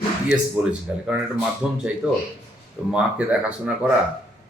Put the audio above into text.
Yes বলেছি খালি, কারণ একটা মাধ্যম চাই তো, তো মাকে দেখাশোনা করা।